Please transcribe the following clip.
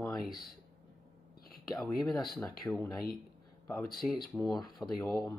Wise, you could get away with this in a cool night, but I would say it's more for the autumn.